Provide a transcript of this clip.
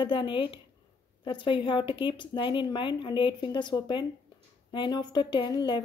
Than 8. That's why you have to keep 9 in mind and 8 fingers open. 9 after 10, 11.